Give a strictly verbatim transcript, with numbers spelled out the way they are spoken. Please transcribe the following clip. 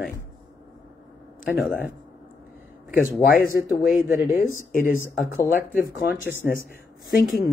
I know that. Because why is it the way that it is? It is a collective consciousness thinking.